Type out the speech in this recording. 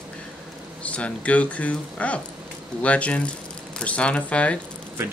Son Goku. Oh, Legend Personified.